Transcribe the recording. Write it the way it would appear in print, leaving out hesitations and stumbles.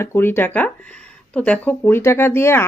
20 টাকা। তো দেখো 20 টাকা দিয়ে।